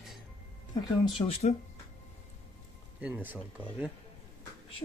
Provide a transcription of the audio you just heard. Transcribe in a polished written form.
Ekranımız çalıştı. Eline sağlık abi.